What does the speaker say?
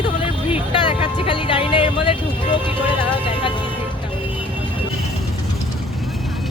তোমাদের ভিড়টা দেখাচ্ছি খালি, জানি না এর মধ্যে ঢুকবো কি করে, দাঁড়াও দেখাচ্ছি ভিড়টা।